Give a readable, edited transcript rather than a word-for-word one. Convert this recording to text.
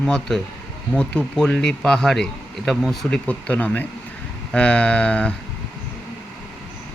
মতে মতুপল্লী পাহাড়ে, এটা মসুলিপত্তনমে।